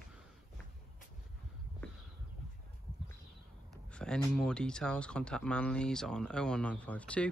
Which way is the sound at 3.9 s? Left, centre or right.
Centre.